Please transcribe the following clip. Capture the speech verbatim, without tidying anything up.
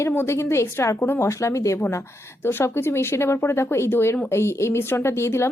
এর মধ্যে কিন্তু এক্সট্রা আর কোনো মশলা আমি দেবো না। তো সব কিছু মিশিয়ে নেওয়ার পরে দেখো এই দইয়ের এই এই মিশ্রণটা দিয়ে দিলাম।